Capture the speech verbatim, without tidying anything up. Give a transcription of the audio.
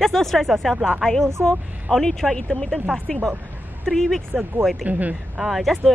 Just don't stress yourself lah. I also only try intermittent fasting about three weeks ago, I think. Mhm. Uh, just don't.